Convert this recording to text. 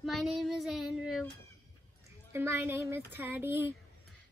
My name is Andrew. And my name is Teddy.